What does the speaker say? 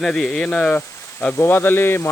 ನದಿ ಏನು ಗೋವಾದಲ್ಲಿ.